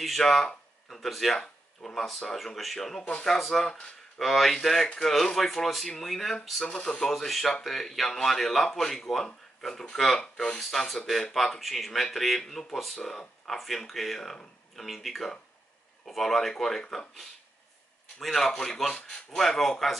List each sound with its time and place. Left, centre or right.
0.0 s speech: centre
3.0 s speech: left
3.3 s speech: centre
6.6 s speech: centre
10.2 s speech: centre
11.3 s speech: centre